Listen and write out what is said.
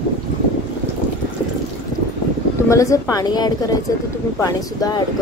तुम्हाला जर पाणी ॲड करायचं तर तुम्ही पाणीसुद्धा ॲड